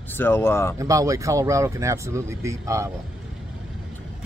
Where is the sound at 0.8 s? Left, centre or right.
Centre.